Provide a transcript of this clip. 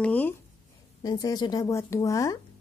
Ini, dan saya sudah buat dua.